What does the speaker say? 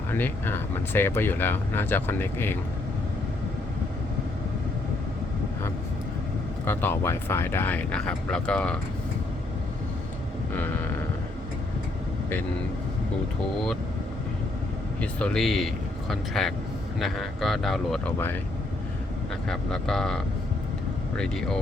อันนี้มัน save ไว้อยู่แล้ว น่าจะ connect เอง ครับ ก็ต่อ Wi-Fi ได้นะครับ แล้วก็ เป็น Bluetooth History Contact นะฮะ ก็ดาวน์โหลดเอาไว้ นะครับ แล้วก็ Radio.